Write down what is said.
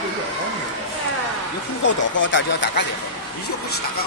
伊花好桃好，大家大家侪好，伊就欢喜大家。